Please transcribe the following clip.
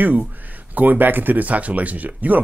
You going back into this toxic relationship. You're going to